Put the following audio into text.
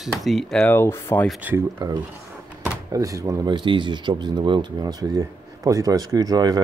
This is the L520. This is one of the most easiest jobs in the world, to be honest with you. Pozidriv screwdriver,